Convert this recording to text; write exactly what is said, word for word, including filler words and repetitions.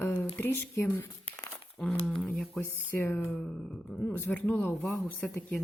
Трішки якось, ну, звернула увагу все-таки.